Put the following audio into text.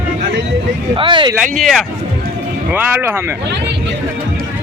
અય લાલજી, વાહ, હાલો સામે.